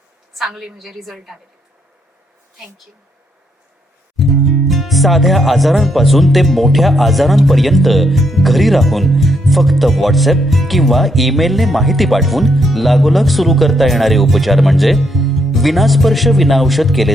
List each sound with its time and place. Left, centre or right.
0.3 s speech: centre
4.2 s speech: centre